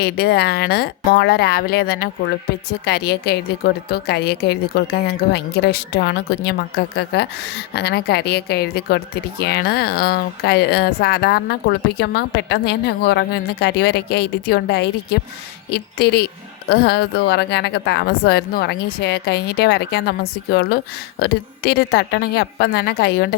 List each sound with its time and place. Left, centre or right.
0.0 s speech: left